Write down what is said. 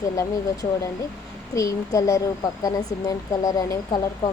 వెళ్ళాము. ఇగో చూడండి, cream colour పక్కన సిమెంట్ కలర్ అనేవి కలర్.